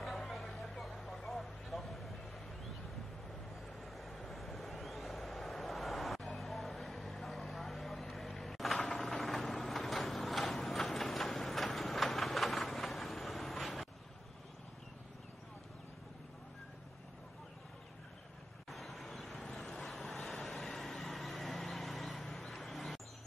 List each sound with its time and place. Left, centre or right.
0.0 s vehicle: centre
3.8 s vehicle: centre
8.7 s a sound: centre
9.3 s vehicle: centre
9.8 s printer: centre
10.8 s train: centre
18.7 s vehicle: centre
22.5 s a sound: centre